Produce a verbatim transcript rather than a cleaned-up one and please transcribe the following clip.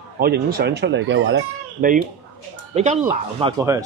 我影相出嚟嘅話咧，你比較難發覺佢係。